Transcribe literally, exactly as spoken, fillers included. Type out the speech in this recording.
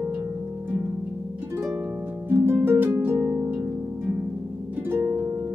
(no speech)